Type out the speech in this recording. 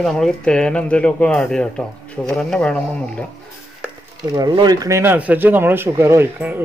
നമ്മൾ തേൻ എന്തെങ്കിലുമൊക്കെ ആഡ് ചെയ്യാം കേട്ടോ. ഷുഗർ തന്നെ വേണമെന്നൊന്നുമില്ല. വെള്ളം ഒഴിക്കണതിനനുസരിച്ച് നമ്മൾ ഷുഗർ.